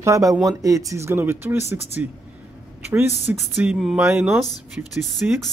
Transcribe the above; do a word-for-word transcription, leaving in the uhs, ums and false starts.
Multiply by one eighty is gonna be three sixty. three sixty minus fifty-six.